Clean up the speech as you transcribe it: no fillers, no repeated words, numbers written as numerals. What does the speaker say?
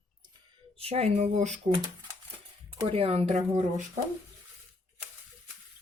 Чайну ложку коріандра горошком.